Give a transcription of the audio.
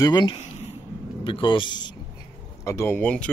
Doing because I don't want to.